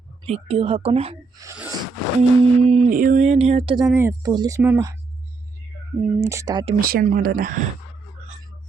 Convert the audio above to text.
Q ಹಾಕೋಣ. ಇವು ಏನು ಹೇಳ್ತಿದ್ದಾನೆ ಪೊಲೀಸ್ ಮಾಮ? ಸ್ಟಾರ್ಟ್ ಮಿಷನ್ ಮಾಡೋಣ.